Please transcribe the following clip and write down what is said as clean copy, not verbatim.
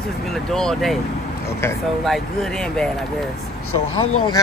It's just been a dull day. Okay. So like good and bad, I guess. So how long